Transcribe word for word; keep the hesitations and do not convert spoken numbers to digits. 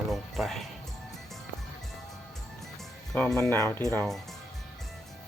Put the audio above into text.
ลงไป ก็มะนาวที่เรา